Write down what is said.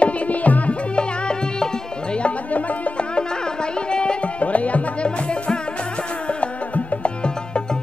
तेरी आस नियारी, और अमद मस्ताना भाई रे, और अमद मस्ताना।